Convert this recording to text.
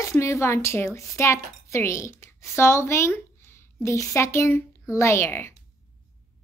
Let's move on to step 3, solving the second layer.